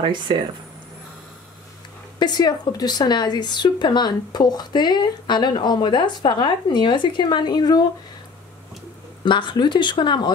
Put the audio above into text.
برای سرو. بسیار خوب دوستان عزیز، سوپ من پخته، الان آماده است. فقط نیازه که من این رو مخلوطش کنم.